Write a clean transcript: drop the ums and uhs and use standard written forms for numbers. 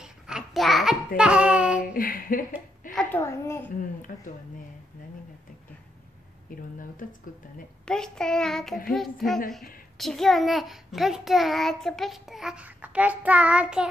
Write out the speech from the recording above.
あってあって。あとはね。うん、あとはね、何があったっけ。いろんな歌作ったね。ペスタラペスタ。次はね、ペスタラペスタペスタ。